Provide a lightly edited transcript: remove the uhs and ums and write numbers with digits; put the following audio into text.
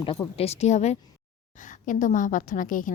খুব টেস্টি হবে। কিন্তু মা প্রার্থনাকে এখানে।